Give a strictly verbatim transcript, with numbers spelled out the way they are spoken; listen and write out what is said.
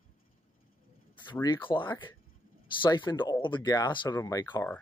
Three o'clock, siphoned all the gas out of my car.